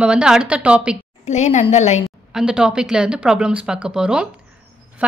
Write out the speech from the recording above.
நம்ம வந்து அடுத்த topic plane and the line அந்த டாப்பிக்ல இருந்து ப்ராப்ளம்ஸ் பார்க்க போகிறோம்.